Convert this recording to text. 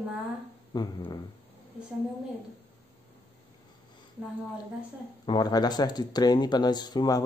Esse é meu medo. Mas uma hora dá certo. Uma hora vai dar certo. E treine pra nós filmar.